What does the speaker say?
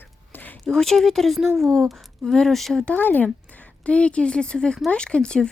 І хоча вітер знову вирушив далі, деякі з лісових мешканців.